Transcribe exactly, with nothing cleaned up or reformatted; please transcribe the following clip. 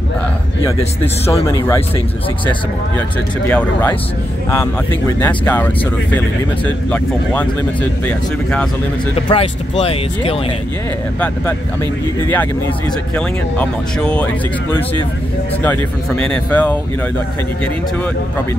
Uh, you know, there's there's so many race teams that's accessible, you know, to, to be able to race. Um, I think with NASCAR it's sort of fairly limited, like Formula One's limited, V eight Supercars are limited. The price to play is yeah, killing it. Yeah, but, but I mean, you, the argument is, is it killing it? I'm not sure. It's exclusive. It's no different from N F L. You know, like, can you get into it? Probably.